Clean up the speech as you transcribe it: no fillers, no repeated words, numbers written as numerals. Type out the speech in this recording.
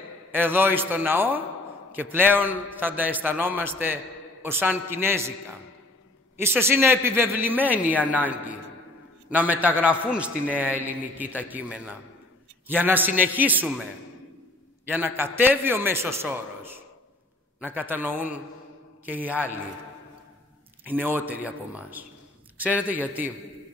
εδώ εις το ναό και πλέον θα τα αισθανόμαστε ως σαν κινέζικα. Ίσως είναι επιβεβλημένη η ανάγκη να μεταγραφούν στη νέα ελληνική τα κείμενα για να συνεχίσουμε, για να κατέβει ο μέσος όρος, να κατανοούν και οι άλλοι, οι νεότεροι από εμάς. Ξέρετε γιατί;